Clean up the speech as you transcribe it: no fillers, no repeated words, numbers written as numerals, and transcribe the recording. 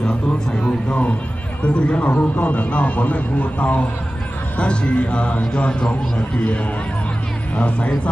Cov tub ntxhais hu nkauj, tus twg yuav los hu nkauj ntawm no puav leej hu tau, tab sis nco ntsoov hais tias xaiv txoj.